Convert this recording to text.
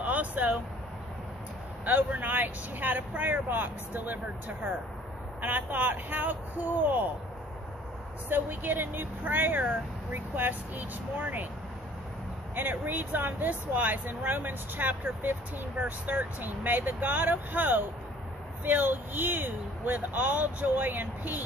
Also, overnight, she had a prayer box delivered to her. And I thought, how cool. So we get a new prayer request each morning. And it reads on this wise in Romans chapter 15, verse 13. May the God of hope fill you with all joy and peace.